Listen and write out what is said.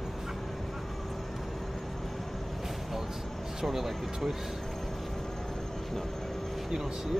Oh, it's sort of like the twist. No. You don't see it?